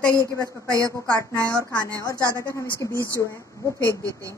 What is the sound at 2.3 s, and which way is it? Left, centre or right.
Speech, left.